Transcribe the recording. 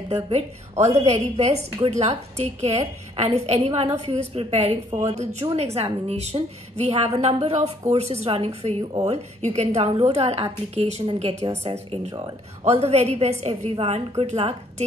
A bit. All the very best. Good luck. Take care. And if any one of you is preparing for the June examination, we have a number of courses running for you all. You can download our application and get yourself enrolled. All the very best, everyone. Good luck. Take